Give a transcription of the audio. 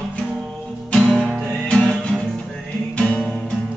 Whole damn thing.